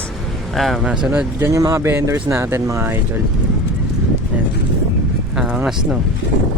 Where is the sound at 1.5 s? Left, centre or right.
Right.